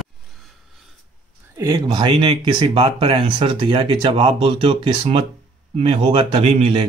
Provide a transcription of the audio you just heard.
एक भाई ने किसी बात पर आंसर दिया कि जब आप बोलते हो किस्मत में होगा तभी मिलेगा।